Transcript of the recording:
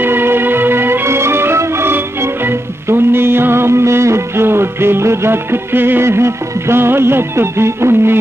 दुनिया में जो दिल रखते हैं दौलत भी उन्हीं।